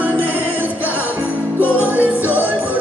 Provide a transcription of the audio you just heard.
Amanezca con el sol.